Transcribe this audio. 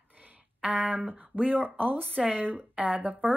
We are also the first.